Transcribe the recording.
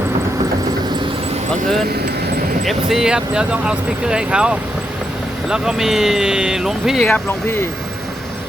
บังเอิญ FC ครับ เดี๋ยวต้องเอาสติ๊กเกอร์ให้เขา แล้วก็มีหลวงพี่ครับหลวงพี่